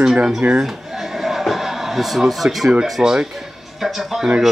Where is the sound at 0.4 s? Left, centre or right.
Right.